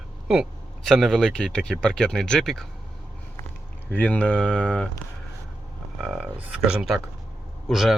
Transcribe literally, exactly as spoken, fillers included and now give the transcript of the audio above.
Ну, це невеликий такий паркетний джипік. Він, е, е, скажімо так, уже.